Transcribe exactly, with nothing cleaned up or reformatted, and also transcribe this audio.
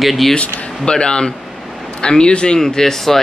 Good use. But um, I'm using this like.